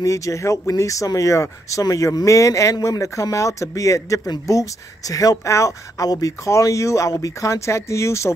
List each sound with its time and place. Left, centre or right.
0.0 s speech: left